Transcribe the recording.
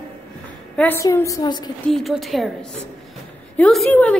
Restroom slash cathedral terrace. You'll see where the